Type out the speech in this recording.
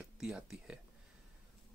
शक्ति आती है।